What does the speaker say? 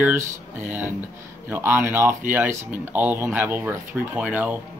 And, you know, on and off the ice, I mean, all of them have over a 3.0.